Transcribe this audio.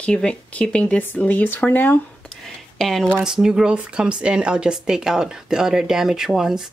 keeping these leaves for now. And once new growth comes in, I'll just take out the other damaged ones.